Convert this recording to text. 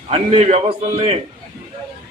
అన్ని వ్యవస్థల్ని.